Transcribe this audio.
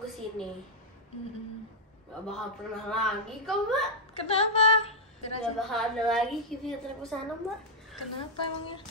Kesini. Gak bakal pernah lagi kok, Mbak. Kenapa? Gak bakal ada lagi field trip ke sana, Mbak. Kenapa emangnya?